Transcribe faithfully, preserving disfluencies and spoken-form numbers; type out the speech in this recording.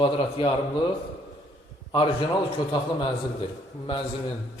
Kvadrat yarımlıq orijinal iki otaqlı mənzildir. Bu mənzilin.